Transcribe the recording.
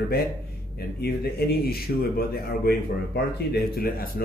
Bed, and if there any issue about they are going for a party, they have to let us know.